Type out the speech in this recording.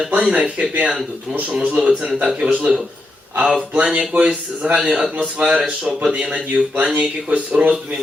В плані навіть хеппі-енду, тому що, можливо, це не так і важливо. А в плані якоїсь загальної атмосфери, що подає надію, в плані якихось роздумів.